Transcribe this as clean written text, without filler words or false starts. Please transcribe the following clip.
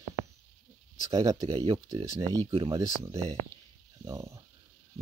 使い勝手が良くてですね、いい車ですので、